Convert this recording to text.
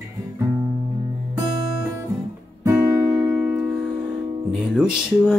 Nilushu.